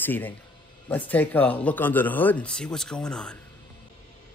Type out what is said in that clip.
Seating. Let's take a look under the hood and see what's going on.